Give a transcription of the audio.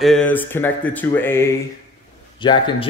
Is connected to a Jack and